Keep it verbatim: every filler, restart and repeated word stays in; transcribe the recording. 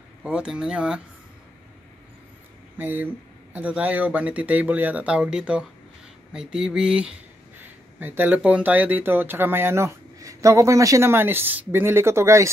Oh, tingnan nyo ha. May ano tayo, vanity table yata tawag dito. May T V, may telephone tayo dito, tsaka may ano. Itong coffee machine naman is binili ko to guys.